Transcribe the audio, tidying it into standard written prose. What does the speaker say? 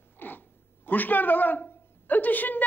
Kuş nerede lan? Ötüşünde.